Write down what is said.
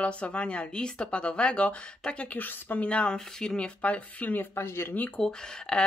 Losowania listopadowego. Tak jak już wspominałam w filmie w październiku,